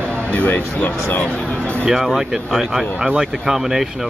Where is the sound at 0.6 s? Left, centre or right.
Left.